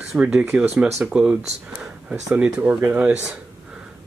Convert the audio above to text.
Ridiculous mess of clothes I still need to organize.